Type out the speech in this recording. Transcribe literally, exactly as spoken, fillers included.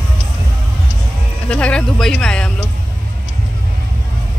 ऐसा लग रहा है दुबई में आए हम लोग।